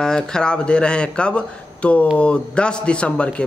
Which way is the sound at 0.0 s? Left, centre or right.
Centre.